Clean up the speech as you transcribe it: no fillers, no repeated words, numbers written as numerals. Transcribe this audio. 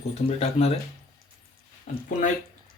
कोथिंबीर टाकणार आहे आणि पुन्हा एक.